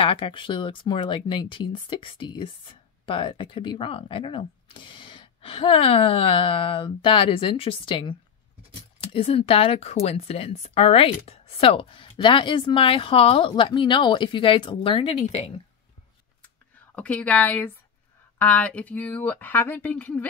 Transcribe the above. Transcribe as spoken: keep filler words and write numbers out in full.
Back actually looks more like nineteen sixties, but I could be wrong. I don't know. Huh, that is interesting. Isn't that a coincidence? All right. So that is my haul. Let me know if you guys learned anything. Okay, you guys, uh, if you haven't been convinced,